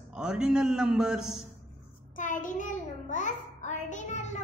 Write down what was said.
Ordinal numbers. Cardinal numbers, ordinal.